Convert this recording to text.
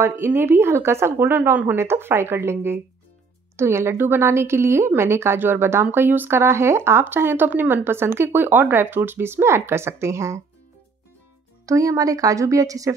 और इन्हें भी हल्का सा गोल्डन ब्राउन होने तक फ्राई कर लेंगे। तो ये लड्डू बनाने के लिए मैंने काजू और बादाम का यूज़ करा है। आप चाहें तो अपने मनपसंद के कोई और ड्राई फ्रूट्स भी इसमें ऐड कर सकते हैं। तो ये हमारे काजू भी अच्छे से